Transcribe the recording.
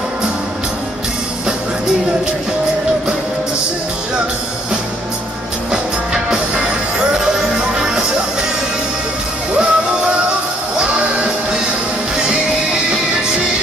I need a drink and a quick decision. Girl, you know it's up to me. Whoa, whoa, what will be?